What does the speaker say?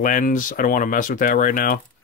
Lens. I don't want to mess with that right now.